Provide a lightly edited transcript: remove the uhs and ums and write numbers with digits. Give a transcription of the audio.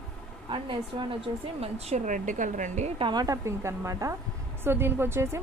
And next one వచ్చేసి మంచి red colour అండి, టమాటా పింక్ అనమాట. సో దీనికి వచ్చేసి